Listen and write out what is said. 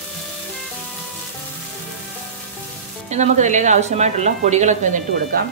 ഇനി നമുക്കിതിലേക്ക് ആവശ്യമായിട്ടുള്ള പൊടികളൊക്കെ ഒന്ന് ഇട്ട് കൊടുക്കാം.